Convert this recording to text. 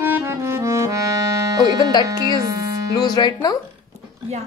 Oh, even that key is loose right now? Yeah.